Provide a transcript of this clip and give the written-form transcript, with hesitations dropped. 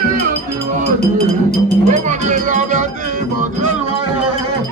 Bondye yo avèti Bondye lwa yo.